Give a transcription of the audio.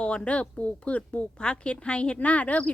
รเด้อปลูกพืชปลูกผักเฮ็ดไร่เฮ็ดนาเด้อพี่